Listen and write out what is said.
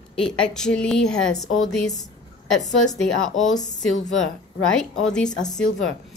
It actually has all these, at first they are all silver, right? All these are silver.